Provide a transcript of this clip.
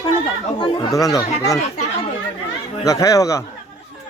দোকান যাও, দোকান যা, খাই হোগা।